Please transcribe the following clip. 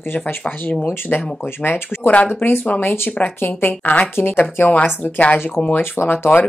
Que já faz parte de muitos dermocosméticos, procurado principalmente para quem tem acne, até porque é um ácido que age como anti-inflamatório.